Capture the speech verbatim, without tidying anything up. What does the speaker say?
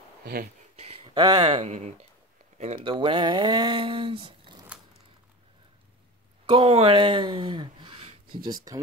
And, and the winner is Gordon. So just come.